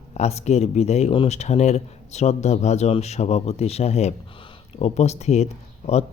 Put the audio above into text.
আজকের বিদায়ী অনুষ্ঠানের শ্রদ্ধাভাজন সভাপতি সাহেব, উপস্থিত।